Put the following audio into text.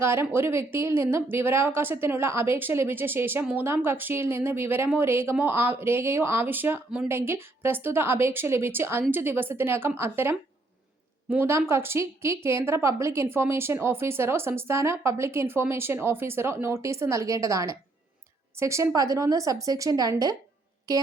പ്രകാരം ഒരു വ്യക്തിയിൽ നിന്നും വിവരാവകാശത്തിനുള്ള അപേക്ഷ ലഭിച്ച ശേഷം മൂന്നാം കക്ഷിയിൽ നിന്ന് വിവരമോ രേഖയോ ആവശ്യമുണ്ടെങ്കിൽ പ്രസ്തുത അപേക്ഷ ലഭിച്ച് 5 ദിവസത്തിനകം അത്തരം മൂന്നാം കക്ഷിക്ക് കേന്ദ്ര പബ്ലിക് ഇൻഫർമേഷൻ ഓഫീസറോ സംസ്ഥാന പബ്ലിക് ഇൻഫർമേഷൻ ഓഫീസറോ നോട്ടീസ് നൽകേണ്ടതാണ്. Section 11 subsection 2.